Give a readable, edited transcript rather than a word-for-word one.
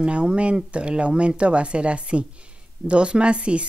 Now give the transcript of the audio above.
Un aumento. El aumento va a ser así: 2 macizos.